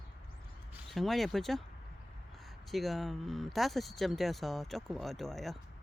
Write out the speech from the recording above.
정말 예쁘죠? 지금 5시쯤 되어서 조금 어두워요.